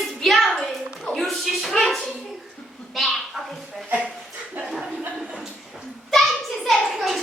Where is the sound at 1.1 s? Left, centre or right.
Centre.